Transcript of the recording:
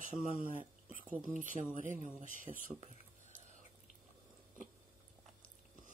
Манная с клубничным вареньем вообще супер.